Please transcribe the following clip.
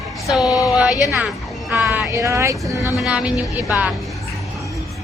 So, yun na. Ira-rides na naman namin yung iba.